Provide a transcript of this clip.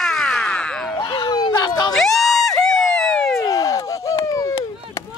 Let's go!